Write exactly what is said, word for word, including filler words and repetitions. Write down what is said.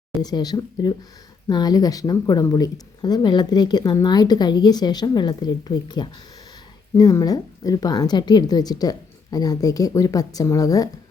അതിന് ശേഷം ഒരു നാല് കഷ്ണം കുടംപുളി, അത് വെള്ളത്തിലേക്ക് നന്നായിട്ട് കഴുകിയ ശേഷം വെള്ളത്തിലിട്ട് വയ്ക്കുക. ഇനി നമ്മൾ ഒരു ചട്ടി എടുത്ത് വെച്ചിട്ട് അതിനകത്തേക്ക് ഒരു പച്ചമുളക്.